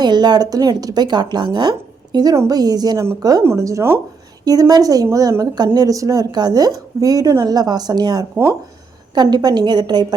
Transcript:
எல்லா இடத்துலையும் எடுத்துகிட்டு போய் காட்டலாங்க. இது ரொம்ப ஈஸியாக நமக்கு முடிஞ்சிடும். இது மாதிரி செய்யும்போது நமக்கு கண்ணெரிச்சலும் இருக்காது, வீடும் நல்லா வாசனையாக இருக்கும். கண்டிப்பாக நீங்கள் இதை ட்ரை.